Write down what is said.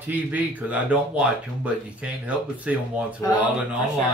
TV, because I don't watch them, but you can't help but see them once in a while, and online.